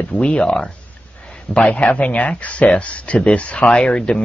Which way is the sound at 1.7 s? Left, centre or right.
Left.